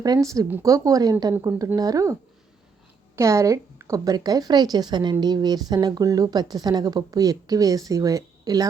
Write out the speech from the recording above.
Friends, ఇంకో కూర ఏంటనుకుంటున్నారు? Carrot కొబ్బరికాయ ఫ్రై చేశానండి. వేరుశనగ గుళ్ళు, పచ్చిశనగపప్పు ఎక్కువ వేసి ఇలా.